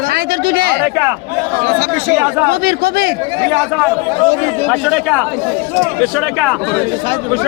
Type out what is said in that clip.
টাকা। কবির কবির। 2000, 500 টাকা, 150 টাকা।